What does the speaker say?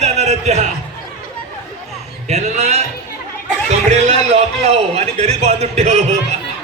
जाणार आहेत त्या. यांना ना कमरेला लॉक लाव आणि घरीच बांधून ठेव.